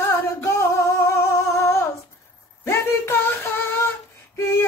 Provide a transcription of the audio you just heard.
Other gods.